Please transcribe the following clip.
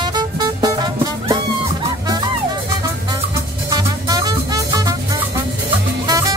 (no speech)